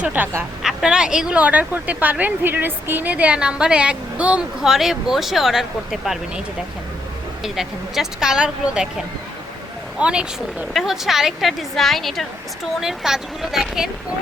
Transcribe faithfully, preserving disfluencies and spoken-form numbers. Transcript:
টাকা। আপনারা এগুলো অর্ডার করতে পারবেন ভিডিওর স্ক্রিনে দেওয়া নাম্বারে, একদম ঘরে বসে অর্ডার করতে পারবেন। এই যে দেখেন, এই যে দেখেন, জাস্ট কালারগুলো দেখেন, অনেক সুন্দর। এটা হচ্ছে আরেকটা ডিজাইন, এটা স্টোনের কাজগুলো দেখেন।